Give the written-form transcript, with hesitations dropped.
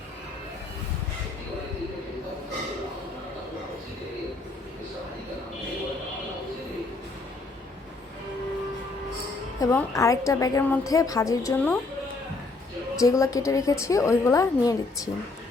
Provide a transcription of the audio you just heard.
এবং আরেকটা ব্যাগের মধ্যে ভাজির জন্য যেগুলো কেটে রেখেছি ওইগুলো নিয়ে নিচ্ছি।